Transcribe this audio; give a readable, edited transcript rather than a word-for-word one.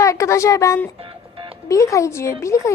Arkadaşlar, ben Birlik Ayıcı, Birlik.